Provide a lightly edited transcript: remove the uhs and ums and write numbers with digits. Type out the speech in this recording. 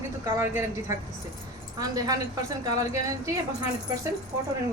কিন্তু colour guarantee থাকতেছে, 100% colour guarantee এবং 100% কটনের।